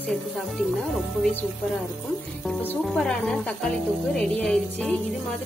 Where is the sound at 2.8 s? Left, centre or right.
Centre.